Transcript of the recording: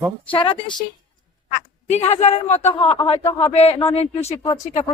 সারা দেশে 3000-এর মতো হয়তো হবে নন এমপিও শিক্ষা।